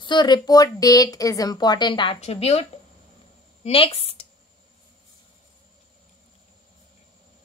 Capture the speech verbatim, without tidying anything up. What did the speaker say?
So report date is important attribute. Next.